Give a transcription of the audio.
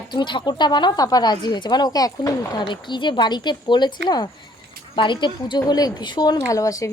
তুমি ঠাকুরটা বানাও, তারপর রাজি হয়েছে। মানে ওকে এখনই নিতে হবে। কি যে বাড়িতে বলেছি না, বাড়িতে পুজো হলে ভীষণ ভালোবাসে।